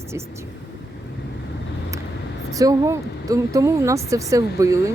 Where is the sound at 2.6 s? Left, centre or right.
Centre.